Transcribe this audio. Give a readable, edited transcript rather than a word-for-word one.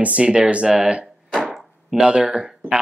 You can see there's another